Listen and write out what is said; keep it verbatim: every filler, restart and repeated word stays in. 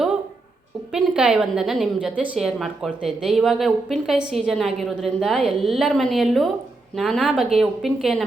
ಉಪ್ಪಿನಕಾಯಿ ಒಂದನ್ನು ನಿಮ್ಮ ಜೊತೆ ಶೇರ್ ಮಾಡ್ಕೊಳ್ತಾ ಇದ್ದೆ. ಇವಾಗ ಉಪ್ಪಿನಕಾಯಿ ಸೀಸನ್ ಆಗಿರೋದ್ರಿಂದ ಎಲ್ಲರ ಮನೆಯಲ್ಲೂ ನಾನಾ ಬಗೆಯ ಉಪ್ಪಿನಕಾಯಿಯನ್ನು.